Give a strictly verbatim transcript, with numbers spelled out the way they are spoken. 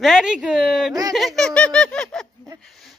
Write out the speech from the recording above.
Very good. Very good.